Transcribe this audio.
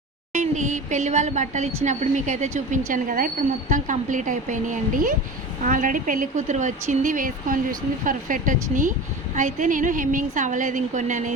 అండి, పెళ్లి వాళ్ళు బట్టలు ఇచ్చినప్పుడు మీకైతే చూపించాను కదా, ఇప్పుడు మొత్తం కంప్లీట్ అయిపోయినాయి అండి. ఆల్రెడీ పెళ్లి కూతురు వచ్చింది, వేసుకొని చూసింది, పర్ఫెక్ట్ వచ్చినాయి. అయితే నేను హెమ్మింగ్స్ అవ్వలేదు ఇంకొన్ని అనేసి.